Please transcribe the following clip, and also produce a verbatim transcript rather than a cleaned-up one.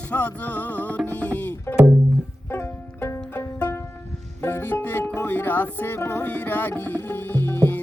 Sajani, পিরিতে কইরাছে Bairagi.